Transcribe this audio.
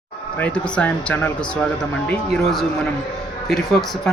రైతుకు సాయం ఛానల్కు స్వాగతం అండి. ఈరోజు మనం పిరిఫాక్సిఫాన్.